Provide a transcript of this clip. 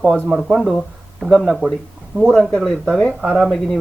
Pass ಮಾಡಿಕೊಂಡು ಗಮನ ಕೊಡಿ. ಮೂರು ಅಂಕಗಳಿರ್ತವೆ, ಆರಾಮಾಗಿ ನೀವು.